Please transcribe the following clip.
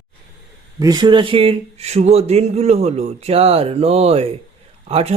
বৃষরাশির শুভ দিনগুলো হলো 4, 9, 18।